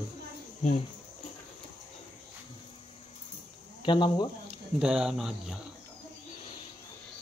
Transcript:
क्या नाम हुआ? दयानाथ झा।